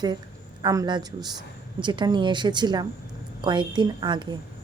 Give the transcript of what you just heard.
আমলা juice, যেটা নিয়ে এসেছিলাম কয়েকদিন আগে।